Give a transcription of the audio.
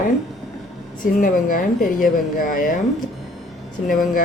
சின்ன வெங்காயம், பெரிய வெங்காயம், சின்ன வெங்காயம்.